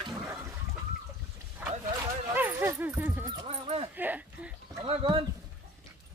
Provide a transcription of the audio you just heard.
ถอยถอยถอยถอยเอามาเอามา เอามาก่อน